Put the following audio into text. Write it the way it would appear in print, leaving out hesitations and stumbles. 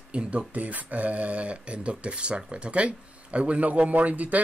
inductive circuit. Okay, I will not go more in detail.